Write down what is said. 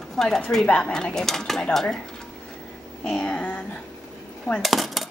Well, I got 3 Batman. I gave one to my daughter. And one.